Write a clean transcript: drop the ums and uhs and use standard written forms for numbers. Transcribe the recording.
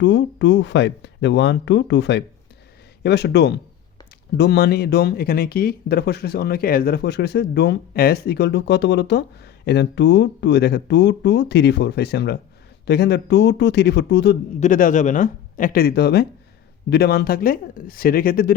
2 2 5, 1 2 2 5। এবার ডোম। ডোম মানে ডোম এখানে কি দ্বারা প্রকাশ করেছে? অন্যকে এস দ্বারা প্রকাশ করেছে। ডোম S equal to কত বলো তো? এখানে 2 2, দেখো 2 2 3 4 পাইছি আমরা। তো এখানে 2 2 3 4, 2 তো দুটো দেওয়া যাবে না, একটা দিতে হবে। দুইটা মান থাকলে সেটের ক্ষেত্রে দুইটা।